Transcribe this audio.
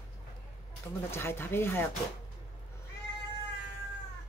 友達、はい、食べり早く。